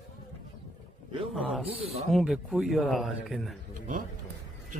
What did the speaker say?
아, 송백구 이어라 적혀있네. 어?